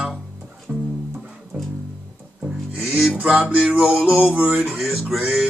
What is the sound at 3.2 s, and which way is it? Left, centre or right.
Music, right.